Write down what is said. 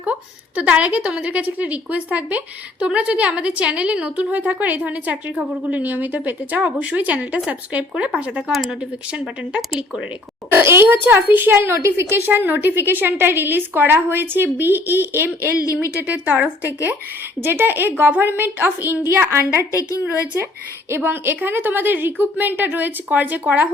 তো তার আগে তোমাদের কাছে একটা রিকোয়েস্ট থাকবে, তোমরা যদি আমাদের চ্যানেলে নতুন হয়ে থাকো আর এই ধরনের চাকরির খবরগুলো নিয়মিত পেতে চাও, অবশ্যই চ্যানেলটা সাবস্ক্রাইব করে পাশে থাকা অল নোটিফিকেশন বাটনটা ক্লিক করে রেখো। তো এই হচ্ছে অফিসিয়াল নোটিফিকেশান। নোটিফিকেশানটা রিলিজ করা হয়েছে বিইএমএল লিমিটেডের তরফ থেকে, যেটা a Government of India undertaking রয়েছে এবং এখানে তোমাদের রিক্রুটমেন্টটা রয়েছে যে করা।